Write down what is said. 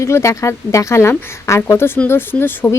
দেখালাম। আর কত সুন্দর সুন্দর ছবি।